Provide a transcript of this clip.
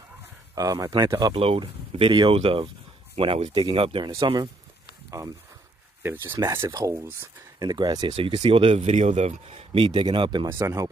I plan to upload videos of when I was digging up during the summer. There was just massive holes in the grass here. So you can see all the videos of me digging up and my son helping.